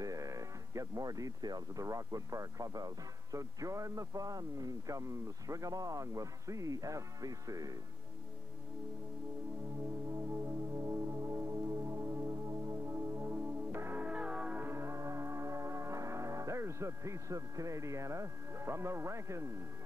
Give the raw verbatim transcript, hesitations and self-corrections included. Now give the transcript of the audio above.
Get more details at the Rockwood Park Clubhouse. So join the fun. Come swing along with C F B C. There's a piece of Canadiana from the Rankins.